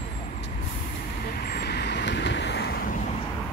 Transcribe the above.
(no speech)